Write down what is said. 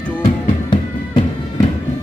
To.